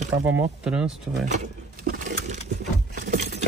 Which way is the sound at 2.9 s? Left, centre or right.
Right.